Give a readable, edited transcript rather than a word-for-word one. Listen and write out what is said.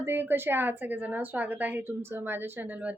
ते कसे आहात सगळेजण? स्वागत आहे तुमचं माझ्या चॅनलवर.